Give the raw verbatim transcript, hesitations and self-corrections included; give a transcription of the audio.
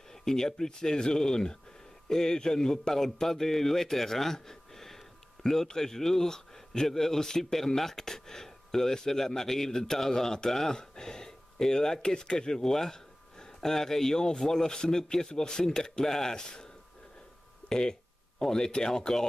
Il n'y a plus de saison. Et je ne vous parle pas des wetter, hein. L'autre jour, je vais au supermarkt, cela m'arrive de temps en temps, et là, qu'est-ce que je vois? Un rayon vol snoepjes voor Sinterklaas. Et on était encore